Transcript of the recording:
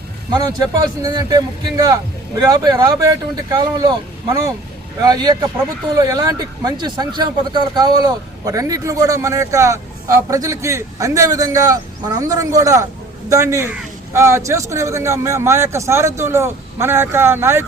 మనం చెప్పాల్సింది ఏంటంటే ముఖ్యంగా రాబోయేటువంటి కాలంలో మనం ఈ యొక్క ప్రభుత్వంలో ఎలాంటి మంచి సంక్షేమ పథకాలు కావాలో వాటన్నిటిని కూడా మన యొక్క ప్రజలకి అందే విధంగా మనందరం కూడా దాన్ని చేసుకునే విధంగా మా యొక్క సారథ్యంలో మన యొక్క నాయకులు.